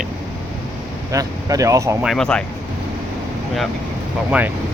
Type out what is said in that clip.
นะก็เดี๋ยวเอาของใหม่มาใส่ นะครับของใหม่